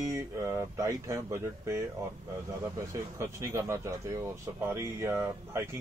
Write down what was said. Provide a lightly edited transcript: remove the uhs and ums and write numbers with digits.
Tight हैं budget पे और ज़्यादा पैसे खर्च नहीं करना चाहते और सफारी या हाइकिंग।